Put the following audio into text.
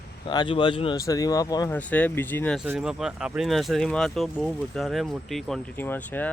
આજુબાજુ નર્સરીમાં પણ હશે, બીજી નર્સરીમાં પણ. આપણી નર્સરીમાં તો બહુ વધારે મોટી ક્વોન્ટિટીમાં છે.